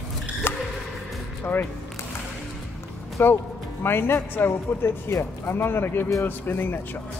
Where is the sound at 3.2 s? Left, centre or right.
Left.